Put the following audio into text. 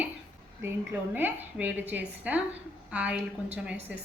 దీంట్లోనే వేడి చేసిన ఆయిల్ కొంచెం వేసేసి.